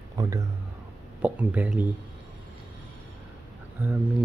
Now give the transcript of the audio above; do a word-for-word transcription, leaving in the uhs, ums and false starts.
Or the pork belly. I mean.